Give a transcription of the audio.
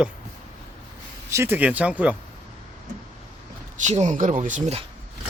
시트 괜찮고요. 시동 한번 걸어보겠습니다.